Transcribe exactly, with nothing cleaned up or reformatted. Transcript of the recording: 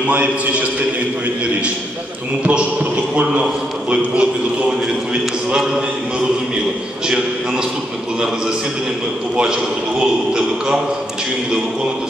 Приймає в цій частині відповідні рішення. Тому прошу протокольно, аби були підготовлені відповідні звернення, і ми розуміли, чи на наступне пленарне засідання ми побачимо тут голову Т В К і чи він буде виконувати.